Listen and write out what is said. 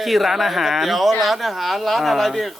ที่ร้านอาหาร เดี๋ยวร้านอาหารร้านอะไรเนี่ย